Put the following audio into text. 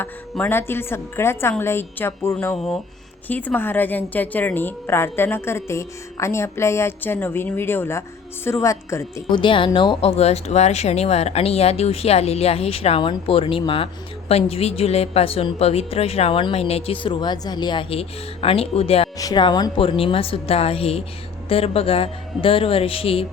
मनातील सगळ्या चांगल्या इच्छा पूर्ण हो हीच महाराजांच्या चरणी प्रार्थना करते आणि आपल्या या आजच्या नवीन व्हिडिओला सुरुवात करते. उद्या 9 ऑगस्ट वार शनिवार आणि या दिवशी आलेली आहे श्रावण पौर्णिमा. 25 जुलैपासून पवित्र श्रावण महिन्याची सुरुवात झाली आहे आणि उद्या श्रावण पौर्णिमासुद्धा आहे. तर बघा, दरवर्षी.